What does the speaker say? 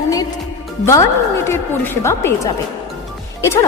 Unit, burn ইউনিটের পরিষেবা পেয়ে যাবে। এছাড়া।